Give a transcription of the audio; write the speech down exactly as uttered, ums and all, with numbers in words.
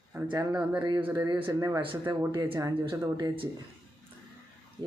அந்த சேனலில் வந்து ரீயூஸ்டு ரீயூஸ்டுன்னே வருஷத்தை ஓட்டியாச்சு, அஞ்சு வருஷத்தை ஓட்டியாச்சு.